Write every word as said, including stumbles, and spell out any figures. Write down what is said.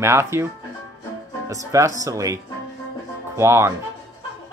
Matthew, especially Kwong.